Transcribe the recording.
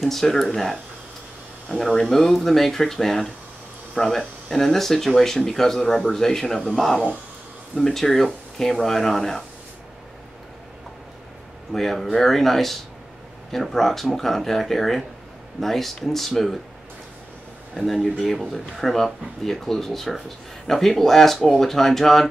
Consider that. I'm going to remove the matrix band from it, and in this situation, because of the rubberization of the model, the material came right on out. We have a very nice interproximal contact area, nice and smooth, and then you'd be able to trim up the occlusal surface. Now, people ask all the time, John,